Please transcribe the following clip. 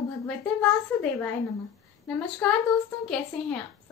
भगवते वासुदेवाय नमः। नमस्कार दोस्तों, कैसे हैं आप?